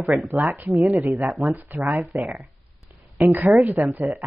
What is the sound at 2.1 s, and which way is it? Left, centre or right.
Speech, right.